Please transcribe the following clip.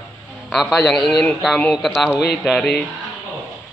Apa yang ingin kamu ketahui dari